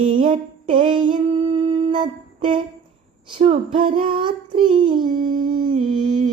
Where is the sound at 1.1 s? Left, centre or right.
Right.